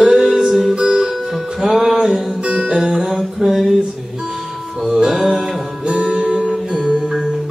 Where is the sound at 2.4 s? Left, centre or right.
Right; by 5.8 s centre.